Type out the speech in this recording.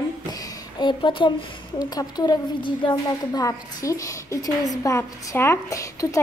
Potem kapturek widzi domek babci i tu jest babcia. Tutaj.